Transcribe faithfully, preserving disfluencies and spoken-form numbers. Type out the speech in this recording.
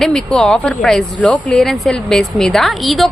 మీకు offer price లో clearance sale base మీద. ఇది.